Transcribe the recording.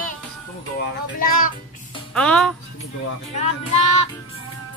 Gusto mo gawa kita niyan. Oh. Gusto mo gawa kita niyan. Roblox.